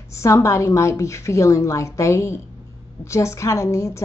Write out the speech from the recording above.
Somebody might be feeling like they just kind of need to